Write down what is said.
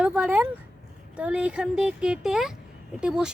পারেন তাহলে এখান দিয়ে কেটে এটি বসে।